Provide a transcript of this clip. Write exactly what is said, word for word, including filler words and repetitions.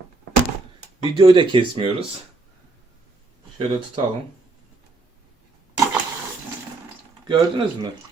Videoyu da kesmiyoruz. Şöyle tutalım. Gördünüz mü?